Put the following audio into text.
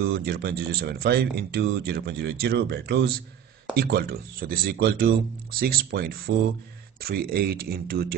0.075 into 0.00 bracket close equal to, so this is equal to 6.438 into